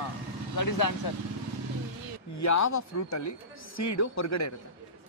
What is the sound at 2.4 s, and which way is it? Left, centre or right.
Speech, left.